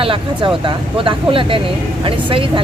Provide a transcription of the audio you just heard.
लाखाचा होता, तो दाखवला त्याने आणि सही झाली.